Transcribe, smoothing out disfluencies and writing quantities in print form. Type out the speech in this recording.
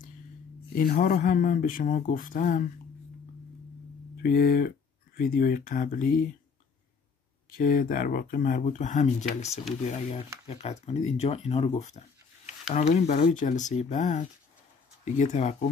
اینها رو هم من به شما گفتم توی ویدیوی قبلی که در واقع مربوط به همین جلسه بوده. اگر دقت کنید، اینجا اینها رو گفتم. بنابراین برای جلسه بعد دیگه توقع.